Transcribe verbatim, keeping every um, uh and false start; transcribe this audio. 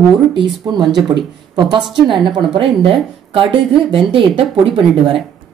ஒரு டீஸ்பூன் மஞ்சள் பொடி. இப்போ ஃபஸ்ட்டு நான் என்ன பண்ண போகிறேன், இந்த கடுகு வெந்தயத்தை பொடி பண்ணிட்டு வரேன்.